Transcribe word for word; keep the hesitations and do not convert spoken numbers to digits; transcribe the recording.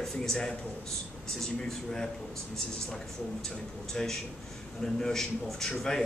Thing is airports. He says you move through airports, and he says it's like a form of teleportation, and a notion of travail.